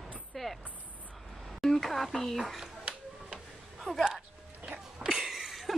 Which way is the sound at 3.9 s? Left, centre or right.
Left.